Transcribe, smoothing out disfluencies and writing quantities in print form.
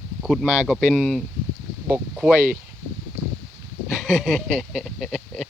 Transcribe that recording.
ขุดมาก็เป็น บกควย